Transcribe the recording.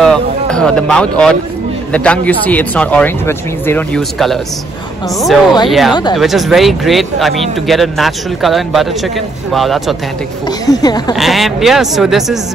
The mouth or the tongue, you see, it's not orange, which means they don't use colors. Oh, so yeah, which is very great. I mean, to get a natural color in butter chicken, wow, that's authentic food. Yeah. And yeah, so this is